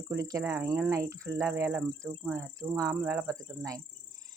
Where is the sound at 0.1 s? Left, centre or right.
Centre.